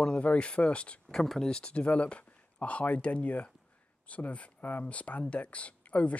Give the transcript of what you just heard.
One of the very first companies to develop a high denier sort of spandex over.